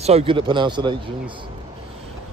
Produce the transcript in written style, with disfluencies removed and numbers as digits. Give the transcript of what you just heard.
So good at pronunciations.